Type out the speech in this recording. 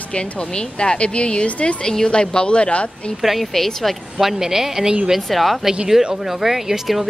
Skin told me that if you use this and you like bubble it up and you put it on your face for like 1 minute and then you rinse it off, like you do it over and over, your skin will be